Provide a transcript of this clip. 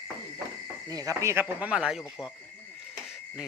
นี่ครับ นี่ครับผม มาหลายอยู่บักกอก นี่